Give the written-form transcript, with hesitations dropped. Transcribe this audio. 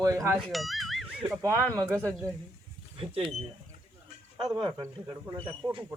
હોય, સાચી વાત. પણ પોણા મગજ જ નહીં. વચ્ચે ગયું. આ તો મારા કંઠે ગડબડ હતા, ખોટું.